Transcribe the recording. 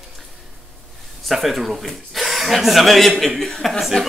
Ça fait toujours plaisir. Jamais rien prévu. C'est bon.